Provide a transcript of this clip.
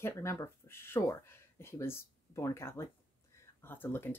Can't remember for sure if he was born Catholic. I'll have to look into